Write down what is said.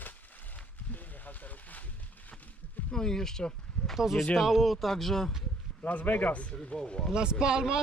No i jeszcze to zostało, także Las Vegas. Las Palmas.